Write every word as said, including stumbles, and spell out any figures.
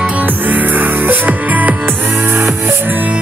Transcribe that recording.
(no speech)